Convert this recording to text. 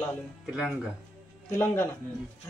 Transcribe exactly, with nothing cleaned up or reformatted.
Telangana. Telangana.